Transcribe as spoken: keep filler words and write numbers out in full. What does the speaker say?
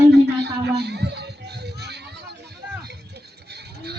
Minatawag.